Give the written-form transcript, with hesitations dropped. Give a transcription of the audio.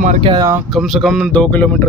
मार के आया, कम से कम 2 किलोमीटर।